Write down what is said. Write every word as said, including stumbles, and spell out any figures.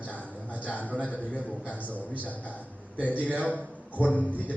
จารย์แล้วอาจารย์ก็น่าจะเป็นเรื่องของการสอนวิชาการ แต่จริงๆแล้วคนที่จะ